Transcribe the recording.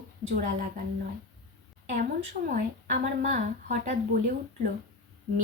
জোড়া লাগান নয়। এমন সময় আমার মা হঠাৎ বলে উঠল,